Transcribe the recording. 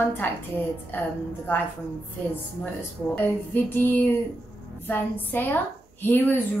Contacted the guy from Fizz Motorsport, Ovidiu Vancea. He was